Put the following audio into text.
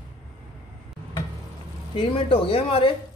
3 minute हो गए हमारे।